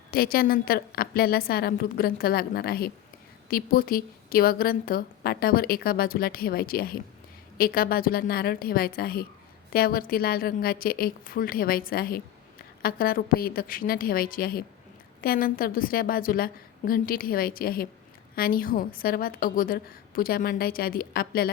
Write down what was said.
त्याच्यानंतर आपल्याला सारामृत ग्रंथ लागणार आहे. ती पोथी किंवा ग्रंथ पाटावर एका बाजूला ठेवायची आहे. एका बाजूला नारळ ठेवायचा आहे. त्यावरती लाल रंगाचे एक फूल ठेवायचं आहे. 11 रुपये दक्षिणा ठेवायची आहे. त्यानंतर दुसऱ्या बाजूला घंटी ठेवायची आहे. आणि हो, सर्वात अगोदर पूजा मांडायच्या आधी आपल्याला.